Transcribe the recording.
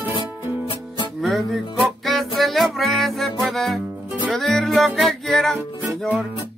Me dijo que se le ofrece, puede pedir lo que quiera, señor.